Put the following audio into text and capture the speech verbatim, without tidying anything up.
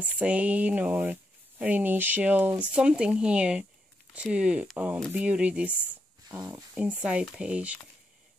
Saying or her initials, something here to um, beauty this uh, inside page.